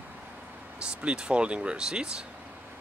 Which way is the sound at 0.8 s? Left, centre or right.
Right.